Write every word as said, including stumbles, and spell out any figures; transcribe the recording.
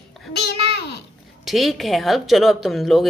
देना है। ठीक है हल्क, चलो अब तुम लोग।